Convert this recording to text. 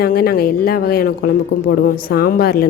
நாங்கள் எல்லா வகையான குழம்புக்கும் போடுவோம். சாம்பாரில்.